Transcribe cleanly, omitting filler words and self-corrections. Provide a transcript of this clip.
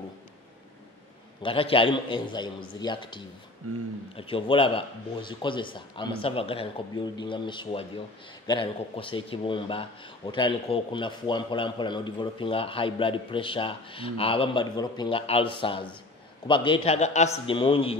Nga takyalimu enzyme ziri active. Kyova olaba bw'ozikozesa, amasavu gatandika obuildinga misuwa gyo, gatandika okukosa ekibumba, otandika okunafuwa mpolampola, nodevelopinga high blood pressure. Abamu badevelopinga ulcers kuba geetaaga acid mungi.